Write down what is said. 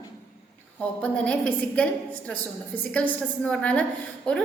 ഒപ്പം തന്നെ ഫിസിക്കൽ സ്ട്രെസ്സും ഉണ്ട്. ഫിസിക്കൽ സ്ട്രെസ് എന്ന് പറഞ്ഞാൽ ഒരു